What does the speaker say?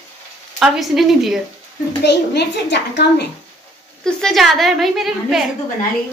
अब इसने नहीं दिए। नहीं, मेरे से कम है, तुझसे ज्यादा है भाई मेरे रुपए। तो बना लेगी।